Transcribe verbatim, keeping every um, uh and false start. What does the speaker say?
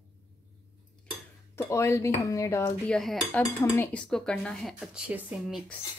तो ऑयल भी हमने डाल दिया है। अब हमने इसको करना है अच्छे से मिक्स।